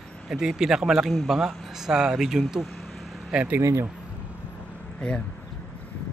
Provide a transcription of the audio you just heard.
Ito yung pinakamalaking banga sa Region 2. Ayan, tingnan nyo. Ayan.